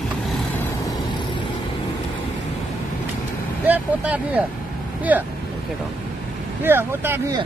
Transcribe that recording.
Yeah, put that here. Here. Okay, here, put that here.